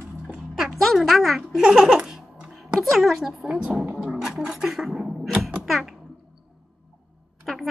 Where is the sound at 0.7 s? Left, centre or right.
Centre.